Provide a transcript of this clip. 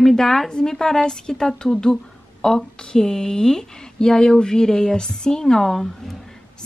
Extremidades, me parece que tá tudo ok. E aí eu virei assim, ó.